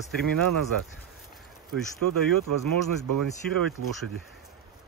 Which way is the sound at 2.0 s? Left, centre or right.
Right.